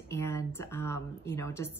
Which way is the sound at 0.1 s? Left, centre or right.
Centre.